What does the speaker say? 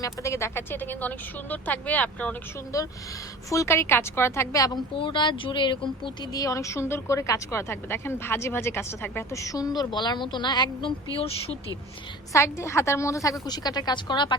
আমি আপনাদেরকে দেখাচ্ছি, এটা কিন্তু অনেক সুন্দর থাকবে, আপনার অনেক সুন্দর ফুলকারি কাজ করা থাকবে এবং পুরোটা জুড়ে এরকম পুঁতি দিয়ে অনেক সুন্দর করে কাজ করা থাকবে। দেখেন ভাজে ভাজে কাজটা থাকবে, এত সুন্দর বলার মতো না, একদম পিওর সুতি। সাইড দিয়ে হাতার মধ্যে থাকবে কুশি কাটার কাজ করা।